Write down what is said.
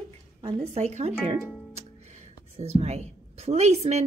On this icon here. This is my placement.